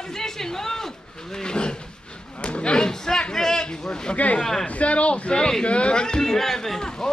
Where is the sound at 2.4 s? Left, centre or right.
Left; by 3.6 s centre.